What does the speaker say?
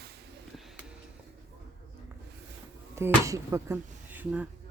Değişik, bakın şuna.